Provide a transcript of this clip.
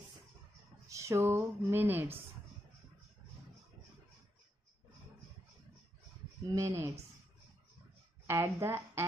Show minutes at the